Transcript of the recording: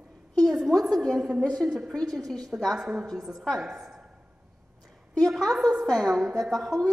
He is once again commissioned to preach and teach the gospel of Jesus Christ. The apostles found that the Holy